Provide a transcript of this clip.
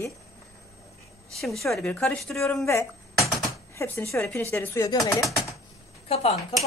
Şimdi şöyle bir karıştırıyorum ve hepsini şöyle pirinçleri suya gömelim. Kapağını kapat.